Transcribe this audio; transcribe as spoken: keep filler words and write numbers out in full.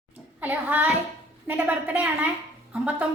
Hello, hi, ഇന്നെന്റെ birthday ആണ്. അമ്പത്തൊമ്പത്.